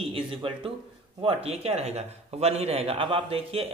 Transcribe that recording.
Is equal to what, ये क्या रहेगा, 1 ही रहेगा। अब आप देखिए।